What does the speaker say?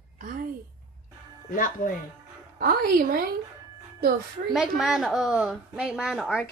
Not playing. Alright, man. The freak. Make mine a.